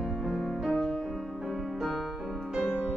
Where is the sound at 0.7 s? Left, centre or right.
Centre.